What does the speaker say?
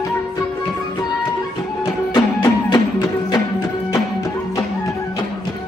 (no speech)